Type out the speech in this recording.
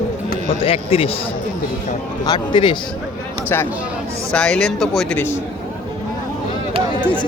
কত? 31, 38। চাইলেন তো 35।